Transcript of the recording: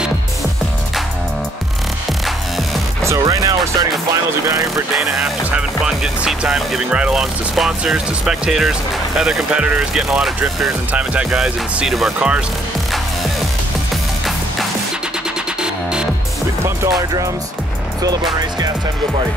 So right now we're starting the finals. We've been out here for a day and a half, just having fun, getting seat time, giving ride-alongs to sponsors, to spectators, other competitors, getting a lot of drifters and time attack guys in the seat of our cars. We've pumped all our drums, filled up on race gas, time to go party.